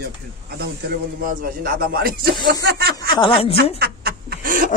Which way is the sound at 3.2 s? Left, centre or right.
Left.